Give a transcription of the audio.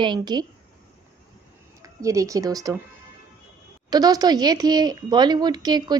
है इनकी। ये देखिए दोस्तों। तो दोस्तों ये थी बॉलीवुड के कुछ।